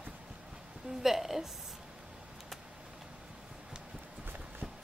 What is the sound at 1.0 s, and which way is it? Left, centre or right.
Speech, centre.